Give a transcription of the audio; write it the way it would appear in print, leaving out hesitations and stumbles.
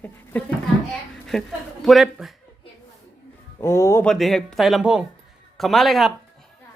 ผู้ใด โอ้พอดีใส่ลำโพง เข้ามาเลยครับ